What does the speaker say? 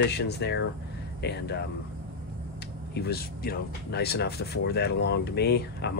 There, and he was, you know, nice enough to forward that along to me. I'm